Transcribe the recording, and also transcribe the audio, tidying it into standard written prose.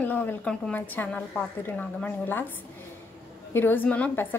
Hello, welcome to my channel Pathuri Nagamani vlogs. ఈరోజు మనం పెసర